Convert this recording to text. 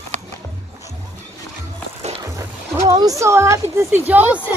Bro, I'm so happy to see Joseph.